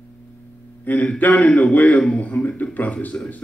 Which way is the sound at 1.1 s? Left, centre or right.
Left.